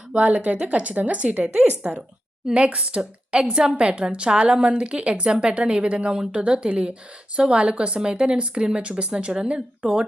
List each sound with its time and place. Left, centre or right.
0.2 s speech: right
3.5 s a woman's voice: right